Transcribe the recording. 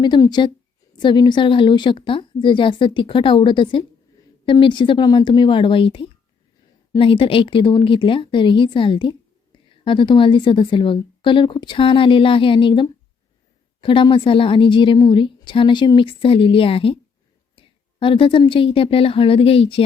तुम्ही तुमच्या चवीनुसार घालू शकता. जर जास्त तिखट आवडत असेल तर मिरचीचं प्रमाण तुम्ही वाढवा इथे, नाहीतर 1 ते 2 घेतल्या तरीही चालतील. आता तुम्हाला दिसत असेल बघ, कलर खूप छान आलेला आहे आणि एकदम खडा मसाला आणि जिरे मोहरी छान अशी मिक्स झालेली आहे. अर्धा चमचा इथे आपल्याला हळद घ्यायची.